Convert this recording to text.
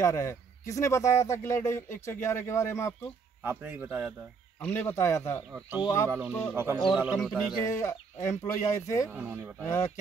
है। किसने बताया था ग्लैड 111 के बारे में आपको? आपने ही बताया था। हमने बताया था। तो आप और कंपनी के एम्प्लॉय आए थे, उन्होंने बताया।